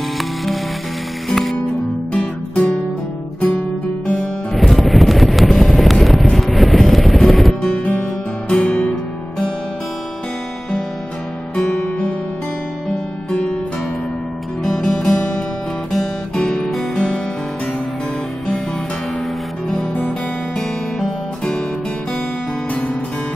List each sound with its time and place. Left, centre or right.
1.3 s music: centre
2.1 s music: left
4.6 s music: centre
7.7 s guitar: centre
11.5 s music: centre
13.3 s music: centre
14.6 s music: centre
15.9 s guitar: centre
20.5 s music: centre